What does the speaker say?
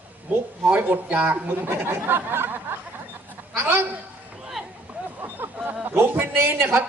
มุกพลอยอดอยากมึง นั่งลง ลุมพินีเนี่ยเขา